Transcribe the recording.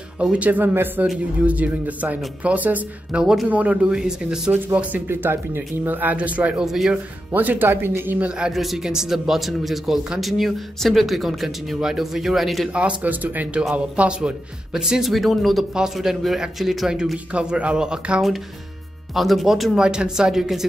or whichever method you use during the sign up process. Now what we want to do is in the search box, simply type in your email address right over here. Once you type in the email address, you can see the button which is called continue. Simply click on continue right over here and it will ask us to enter our password. But since we don't know the password and we're actually trying to recover our account, on the bottom right hand side you can see